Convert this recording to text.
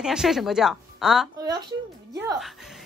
天睡什么觉啊？我要睡午觉。